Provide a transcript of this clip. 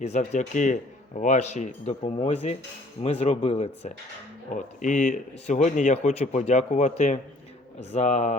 І завдяки вашій допомозі ми зробили це. От. І сьогодні я хочу подякувати за.